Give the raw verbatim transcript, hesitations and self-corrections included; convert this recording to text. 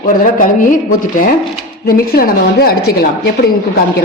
ஒரு தடவை கழுவி ஊற்றிட்டேன். இந்த மிக்சியில் நம்ம வந்து அடிச்சுக்கலாம். எப்படி காமிக்கிறேன்.